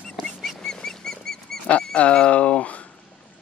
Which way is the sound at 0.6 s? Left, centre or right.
Centre.